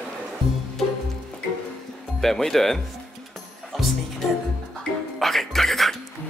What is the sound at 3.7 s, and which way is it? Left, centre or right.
Music, centre.